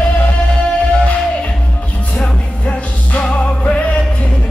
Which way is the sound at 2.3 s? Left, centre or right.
Left.